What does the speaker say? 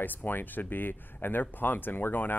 Point should be, and they're pumped, and we're going out.